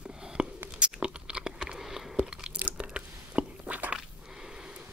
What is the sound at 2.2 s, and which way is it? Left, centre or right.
Crunch, centre.